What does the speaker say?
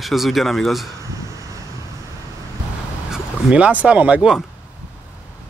És ez ugye nem igaz. Milán száma megvan?